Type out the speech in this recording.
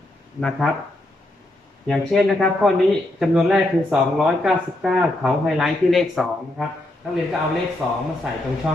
นะครับ อย่างเช่นนะครับ ข้อนี้จำนวนแรกคือ 299 เขาไฮไลท์ที่เลข2นะครับ นักเรียนก็เอาเลข 2 มาใส่ตรงช่อง